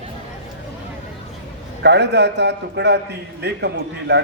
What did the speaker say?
काळजाचा तुकडा ती लेक मोठी लाड.